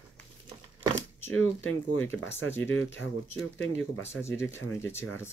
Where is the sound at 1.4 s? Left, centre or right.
Left.